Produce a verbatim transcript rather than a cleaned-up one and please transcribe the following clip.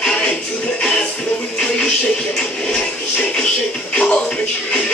I to the S, when we play, you shake it, shake it, shake it, shake it. Oh. Make sure you.